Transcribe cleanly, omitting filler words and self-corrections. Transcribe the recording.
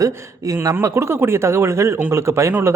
நம்ம கொடுக்கக்கூடிய தகவல்கள் உங்களுக்கு பயனுள்ளதாக.